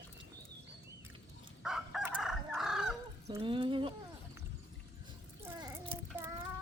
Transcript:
เบิ่งลูก